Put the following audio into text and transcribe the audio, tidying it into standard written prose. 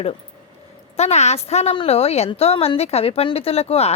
తన ఆస్థానంలో ఎంతోమంది కవి పండితులకు.